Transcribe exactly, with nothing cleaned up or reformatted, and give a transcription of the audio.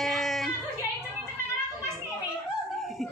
Aku ya inceng-inceng aku pas ngene.